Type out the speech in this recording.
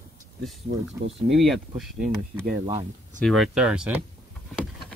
This is where it's supposed to. Maybe you have to push it in if you get it lined. See right there, see?